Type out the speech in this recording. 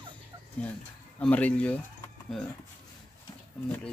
Yan. Amarillo. Amarillo.